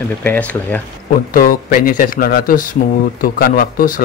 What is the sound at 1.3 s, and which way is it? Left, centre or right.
A man's voice, left.